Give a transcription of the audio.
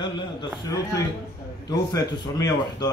لا، ده السيوطي توفي 911.